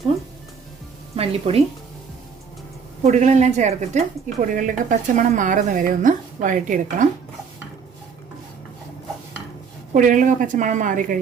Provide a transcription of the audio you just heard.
മല്ലിപ്പൊടി. പൊടികളെല്ലാം ചേർത്തിട്ട് ഈ പൊടികളിലൊക്കെ പച്ചമണം മാറുന്ന വരെ ഒന്ന് വഴറ്റിയെടുക്കണം. പൊടികളിലൊക്കെ പച്ചമണം മാറിക്കഴിഞ്ഞാൽ.